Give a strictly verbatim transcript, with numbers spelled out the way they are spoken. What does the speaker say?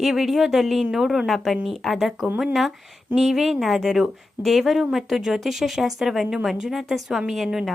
ಈ ವಿಡಿಯೋದಲ್ಲಿ ನೋಡೋಣ ಬನ್ನಿ. ಅದಕ್ಕೂ ಮುನ್ನ ನೀವೇನಾದರೂ ದೇವರು ಮತ್ತು ಜ್ಯೋತಿಷ್ಯ ಶಾಸ್ತ್ರವನ್ನು, ಮಂಜುನಾಥ ಸ್ವಾಮಿಯನ್ನು.